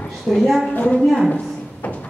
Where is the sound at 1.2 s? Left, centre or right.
Left.